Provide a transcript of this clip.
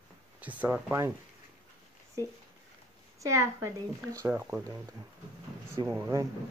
Ci sta l'acqua in? Sì, c'è acqua dentro. C'è acqua dentro. Si muove.